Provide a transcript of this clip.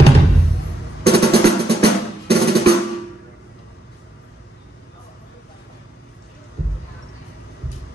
(no speech)